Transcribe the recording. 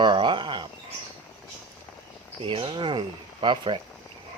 Sarap. Yan. Perfect.